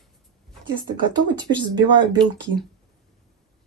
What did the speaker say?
Тесто готово, теперь взбиваю белки.